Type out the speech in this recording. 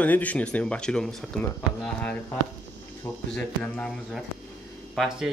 Ne düşünüyorsun evin bahçeli olması hakkında? Vallahi harika. Çok güzel planlarımız var. Bahçe.